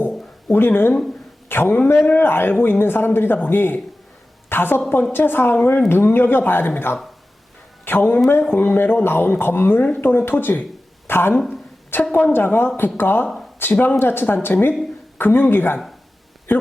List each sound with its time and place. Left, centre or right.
0.4 s a man's voice: left
4.4 s a sound: left
5.1 s speech: left